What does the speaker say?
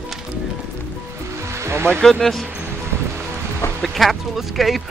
Oh my goodness. The cats will escape.